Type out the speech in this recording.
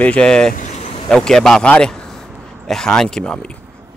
É o que? É Bavária? É Heineken, meu amigo.